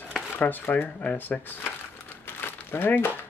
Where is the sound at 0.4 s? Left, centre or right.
Left.